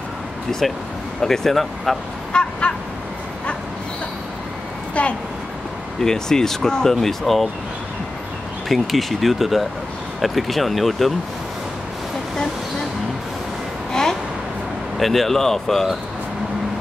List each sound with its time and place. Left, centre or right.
0.5 s speech: centre
2.3 s dog: centre
5.0 s speech: left
5.9 s speech: centre
8.6 s speech: centre
15.0 s speech: centre